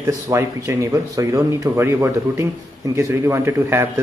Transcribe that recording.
The swipe feature enabled, so you don't need to worry about the rooting. In case you really wanted to have the